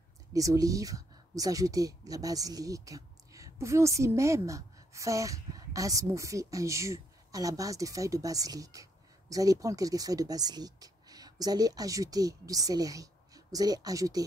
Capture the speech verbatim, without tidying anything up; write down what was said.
Des olives, vous ajoutez la basilic. Vous pouvez aussi même faire un smoothie, un jus à la base des feuilles de basilic. Vous allez prendre quelques feuilles de basilic. Vous allez ajouter du céleri. Vous allez ajouter